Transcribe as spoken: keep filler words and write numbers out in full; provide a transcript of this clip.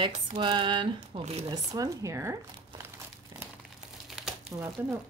Next one will be this one here. Okay. Pull out the note.